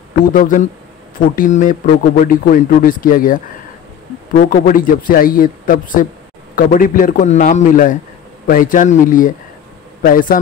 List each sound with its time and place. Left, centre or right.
0.3 s speech: left